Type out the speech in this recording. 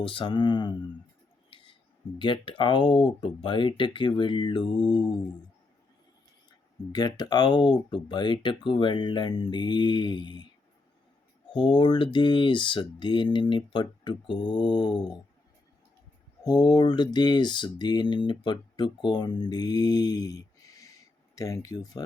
కోసం. Get out. బయటకి వెళ్ళు. Get out. బయటకు వెళ్ళండి. Hold this. దీనిని పట్టుకో. Hold this. దీనిని పట్టుకోండి. Thank you for.